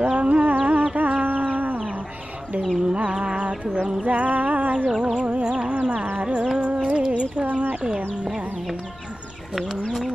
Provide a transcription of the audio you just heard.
Thương ta đừng mà thương ra rồi mà rơi thương em này.